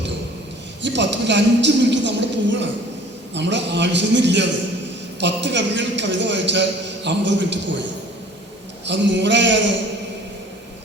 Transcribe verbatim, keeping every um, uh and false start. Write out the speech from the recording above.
ഈ പത്ത് മിനിറ്റ് അഞ്ച് മിനിറ്റ് നമ്മുടെ പോവുകയാണ്, നമ്മുടെ ആവശ്യമൊന്നുമില്ല. അത് പത്ത് കവികൾ കവിത വായിച്ചാൽ അമ്പത് മിനിറ്റ് പോയി. അത് നൂറായാലോ?